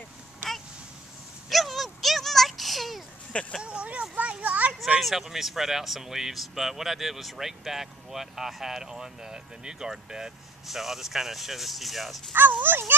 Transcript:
So he's helping me spread out some leaves, but what I did was rake back what I had on the new garden bed. So I'll just kind of show this to you guys.